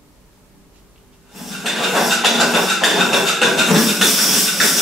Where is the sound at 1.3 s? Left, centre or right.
Centre.